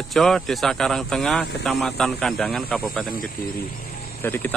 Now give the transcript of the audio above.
Rejo, Desa Karangtengah, Kecamatan Kandangan, Kabupaten Kediri. Jadi kita